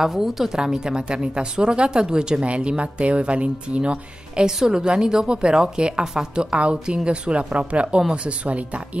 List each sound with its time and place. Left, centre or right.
0.0 s a woman's voice: centre
0.6 s a woman's voice: centre
4.5 s a woman's voice: centre; by 8.8 s right